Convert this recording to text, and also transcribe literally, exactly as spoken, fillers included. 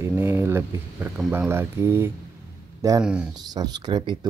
Ini lebih berkembang lagi, dan subscribe itu.